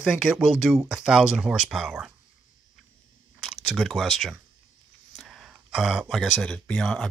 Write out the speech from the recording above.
Think it will do 1,000 horsepower? It's a good question. Like I said,